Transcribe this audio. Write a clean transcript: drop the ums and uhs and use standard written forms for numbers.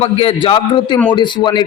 ಬಗ್ಗೆ ಜಾಗೃತಿ ಮೂಡಿಸುವ.